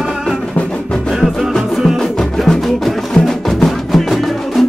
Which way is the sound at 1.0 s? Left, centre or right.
Centre.